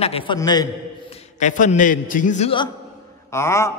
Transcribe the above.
Là cái phần nền, cái phần nền chính giữa. Đó.